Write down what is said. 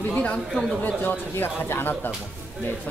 우리 닐 암스트롱도 그랬죠. 자기가 가지 않았다고. 네.